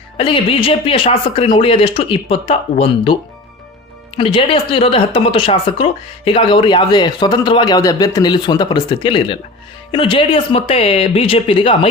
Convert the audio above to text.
ಅಲ್ಲಿಗೆ ಬಿಜೆಪಿಯ ಶಾಸಕರಿನ ಉಳಿಯೋದೆಷ್ಟು? 21. JDS ಇರೋದೇ 19 ಶಾಸಕರು. ಹೀಗಾಗಿ ಅವರು ಯಾವುದೇ ಸ್ವತಂತ್ರವಾಗಿ ಯಾವುದೇ ಅಭ್ಯರ್ಥಿ ನಿಲ್ಲಿಸುವಂಥ ಪರಿಸ್ಥಿತಿಯಲ್ಲಿ ಇರಲಿಲ್ಲ. ಇನ್ನು JDS ಮತ್ತು ಬಿಜೆಪಿ ಇದೀಗ.